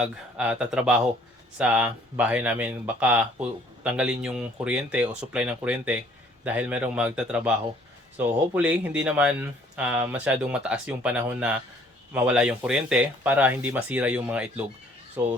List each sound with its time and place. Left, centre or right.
0.0 s speech: centre